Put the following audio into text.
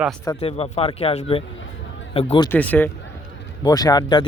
রাস্তাতে বা পার্কে আসবে, ঘুরতেছে, বসে আড্ডা।